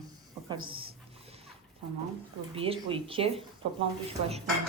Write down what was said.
Bakarız. Tamam. Bu bir, bu iki. Toplamda üç başlık.